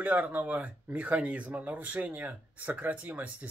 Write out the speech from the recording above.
Механизма, нарушение сократимости.